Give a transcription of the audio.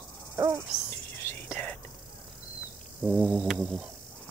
Oops. Did you see that? Oh.